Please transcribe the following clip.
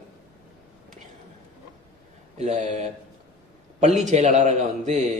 இல்லை பள்ளி செயலாளராக வந்து.